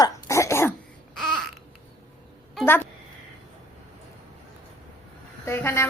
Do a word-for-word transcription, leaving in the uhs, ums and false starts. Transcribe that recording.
দাঁত। তো এখানে।